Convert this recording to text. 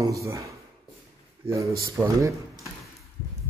Yəni spalni.